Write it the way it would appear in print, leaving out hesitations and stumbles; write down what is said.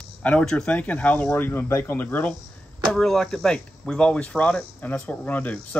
I know what you're thinking. How in the world are you going to bake on the griddle? Never really liked it baked. We've always fried it, and that's what we're going to do. So.